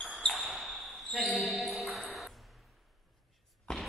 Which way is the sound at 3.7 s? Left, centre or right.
Centre.